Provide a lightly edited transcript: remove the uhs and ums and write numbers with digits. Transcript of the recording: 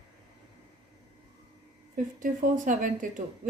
5472.